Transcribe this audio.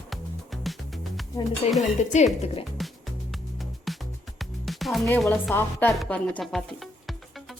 ரெண்டு சைடு வெந்துருச்சு, எடுத்துக்கிறேன். பாருங்க, எவ்வளோ சாஃப்டாக இருக்கு பாருங்கள் சப்பாத்தி.